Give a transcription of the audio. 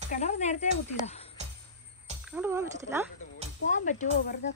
കിണർ നേരത്തെ കുത്തിയതാ. അങ്ങോട്ട് പോകാൻ പറ്റത്തില്ല. പോകാൻ പറ്റുമോ വെറുതെ?